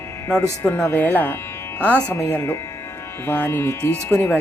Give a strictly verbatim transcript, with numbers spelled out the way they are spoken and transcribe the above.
నడుస్తున్న వేళ ఆ సమయంలో వానిని తీసుకుని.